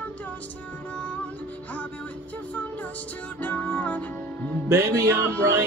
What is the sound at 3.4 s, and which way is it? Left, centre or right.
Music, left.